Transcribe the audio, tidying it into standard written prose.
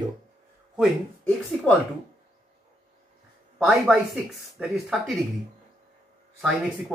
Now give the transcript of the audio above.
When x equal to pi by 6, that is 30 degree, sin x equal